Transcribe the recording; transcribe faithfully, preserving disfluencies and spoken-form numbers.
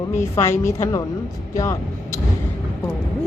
มีไฟมีถนนสุดยอด โอ้ย